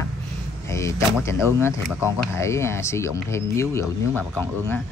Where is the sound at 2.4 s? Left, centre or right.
Centre.